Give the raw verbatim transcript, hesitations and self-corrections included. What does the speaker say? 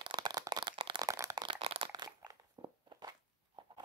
(no speech)